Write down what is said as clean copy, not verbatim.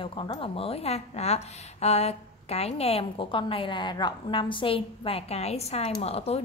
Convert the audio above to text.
Còn rất là mới ha. Đó. Cái ngàm của con này là rộng 5 cm và cái size mở tối.